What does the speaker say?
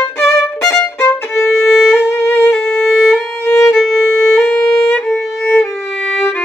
(no speech)